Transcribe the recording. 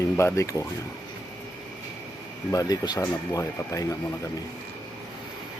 Yung body ko. Yan. Body ko sa hanap buhay, papahinga muna kami.